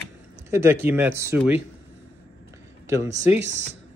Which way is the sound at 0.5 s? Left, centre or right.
Centre.